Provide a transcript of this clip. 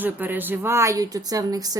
переживають, оце в них все.